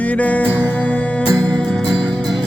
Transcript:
Ine.